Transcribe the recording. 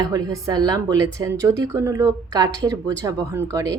আলাইহি ওয়াসাল্লাম বলেছেন, যদি কোনো লোক কাঠের বোঝা বহন করে।